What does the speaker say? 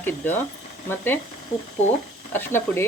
ಹಾಕಿದ್ದು. ಮತ್ತು ಉಪ್ಪು, ಅರಿಶಿನ ಪುಡಿ.